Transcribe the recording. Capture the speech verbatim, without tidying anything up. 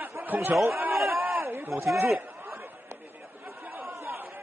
控球，诺廷柱。